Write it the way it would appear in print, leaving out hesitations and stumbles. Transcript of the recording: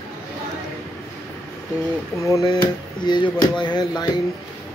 तो उन्होंने ये जो बनवाए हैं लाइन।